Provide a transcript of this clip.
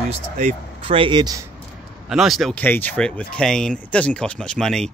They've created a nice little cage for it with cane. It doesn't cost much money.